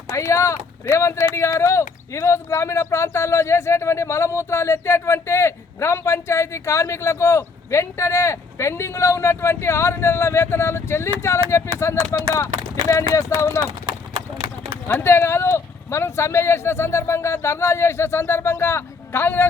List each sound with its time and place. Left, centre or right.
0.1 s speech: left
13.8 s clip-clop: right
15.0 s speech: left